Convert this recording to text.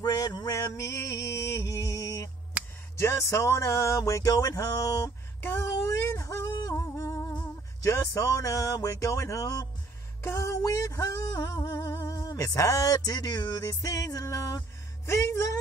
Red around me. Just hold on, we're going home, going home. Just hold on, we're going home, going home. It's hard to do these things alone, things.